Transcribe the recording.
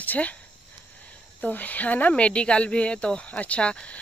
तो यहाँ ना मेडिकल भी है, तो अच्छा।